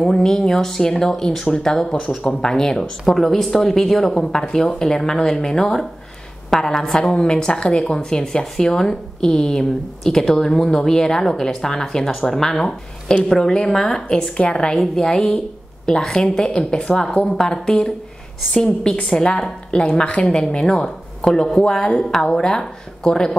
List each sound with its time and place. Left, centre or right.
0.0 s a woman's voice: centre